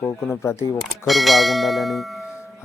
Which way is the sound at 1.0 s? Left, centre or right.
Centre.